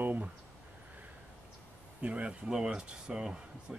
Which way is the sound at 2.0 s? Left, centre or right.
Right.